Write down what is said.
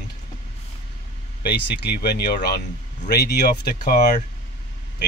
Basically, when you're on radio of the car,